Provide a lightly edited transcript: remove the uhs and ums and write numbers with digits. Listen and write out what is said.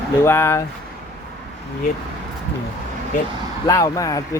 หรือว่า เฮ็ด นี่เฮ็ดลาวมา